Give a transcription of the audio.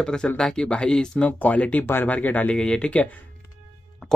पता चलता है कि भाई इसमें क्वालिटी भर भर के डाली गई है, ठीक है।